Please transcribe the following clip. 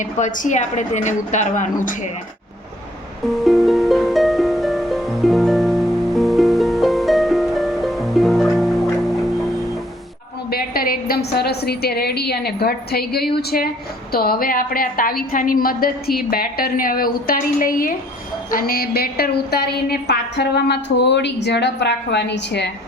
પછી આપણે તેને ઉતારવાનું છે. આપણું બેટર એકદમ સરસ રીતે રેડી અને ઘટ થઈ ગયું છે. તો હવે આપણે આ તાવીથાની મદદથી બેટરને હવે ઉતારી લઈએ અને બેટર ઉતારીને પાથરવામાં થોડીક ઝડપ રાખવાની છે.